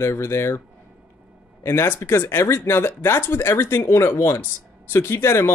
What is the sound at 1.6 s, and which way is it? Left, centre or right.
Speech, left.